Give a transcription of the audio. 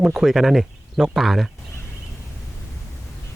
มันคุยกันนะนี่นกป่านะ